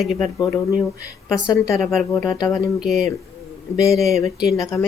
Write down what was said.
ಬರ್ಬೋದು, ನೀವು ಪರ್ಸನ್ ಥರ ಬರ್ಬೋದು, ಅಥವಾ ನಿಮಗೆ ಬೇರೆ ವ್ಯಕ್ತಿಯಿಂದ.